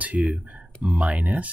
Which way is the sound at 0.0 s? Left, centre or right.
Right.